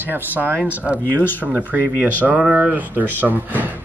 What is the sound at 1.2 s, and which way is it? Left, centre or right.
Speech, left.